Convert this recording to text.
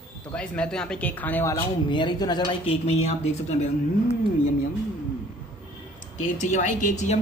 तो गाइस मैं तो यहाँ पे केक खाने वाला हूँ, मेरी तो नज़र भाई केक में ही है, आप देख सकते हैं। यम यम केक चाहिए भाई, केक चाहिए।